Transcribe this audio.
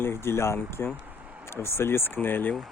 Ділянки в селі Скнилів.